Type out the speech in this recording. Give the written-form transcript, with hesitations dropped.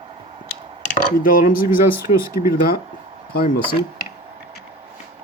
Vidalarımızı güzel sıkıyoruz ki bir daha kaymasın.